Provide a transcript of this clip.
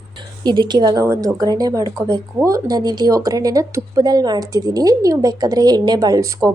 ಇದಕ್ಕಿವಾಗ ಒಂದು ಒಗ್ಗರಣೆ ಮಾಡ್ಕೋಬೇಕು. ನಾನಿಲ್ಲಿ ಒಗ್ಗರಣೆನ ತುಪ್ಪದಲ್ಲಿ ಮಾಡ್ತಿದ್ದೀನಿ, ನೀವು ಬೇಕಾದರೆ ಎಣ್ಣೆ ಬಳಸ್ಕೊ.